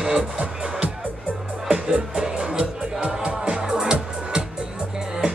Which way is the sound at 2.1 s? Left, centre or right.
Right.